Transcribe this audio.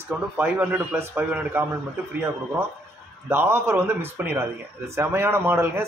Discount 500 plus 500 compliment ஃப்ரீயாக கொடுக்குறோம். இந்த ஆஃபர் வந்து மிஸ் பண்ணிடாதீங்க. இது செமையான மாடலுங்க.